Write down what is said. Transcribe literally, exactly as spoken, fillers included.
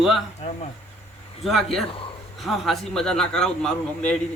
જો આ ઘેર હા હાસી મજા ના કરાવું તો મારું નામ મેળી.